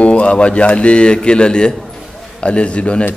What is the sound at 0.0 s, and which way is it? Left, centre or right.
A man's voice, left.